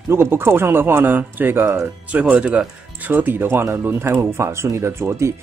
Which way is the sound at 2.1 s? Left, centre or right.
Centre.